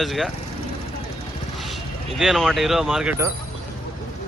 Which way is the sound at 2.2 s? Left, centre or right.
Centre.